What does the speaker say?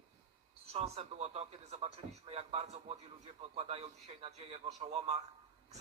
Wstrząsem było to, kiedy zobaczyliśmy, jak bardzo młodzi ludzie pokładają dzisiaj nadzieję w oszołomach.